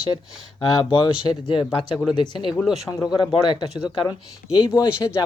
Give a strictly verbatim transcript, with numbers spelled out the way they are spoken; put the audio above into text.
বয়সের যে বাচ্চাগুলো দেখছেন, এগুলো সংগ্রহ করা বড় একটা সুযোগ, কারণ এই বয়সে যা।